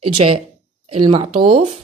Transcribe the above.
اجى المعطوف.